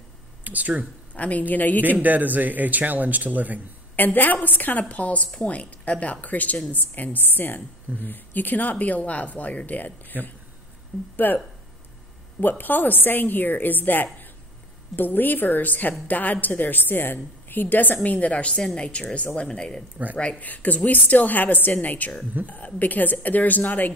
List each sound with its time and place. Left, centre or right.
0.4 s speech: right
1.1 s a woman's voice: left
2.0 s a man's voice: right
3.9 s a woman's voice: left
11.1 s a woman's voice: left; by 19.8 s centre
20.2 s a woman's voice: left